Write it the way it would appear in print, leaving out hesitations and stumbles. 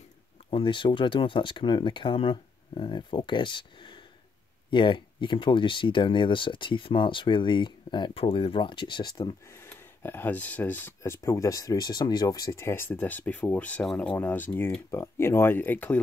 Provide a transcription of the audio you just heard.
on the solder. I don't know if that's coming out in the camera. Focus. Yeah, you can probably just see down there there's sort of teeth marks where the probably the ratchet system has pulled this through. So somebody's obviously tested this before selling it on as new, but you know, it clearly